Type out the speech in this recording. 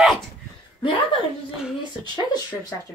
Man, I gotta eat some chicken strips after.